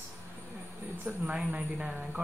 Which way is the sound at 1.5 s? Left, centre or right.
Right.